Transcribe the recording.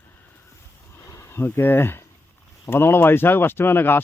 Okay, അപ്പോൾ നമ്മളെ Vaishakh first മാനെ.